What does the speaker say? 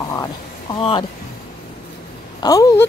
Odd. Odd. Oh, look.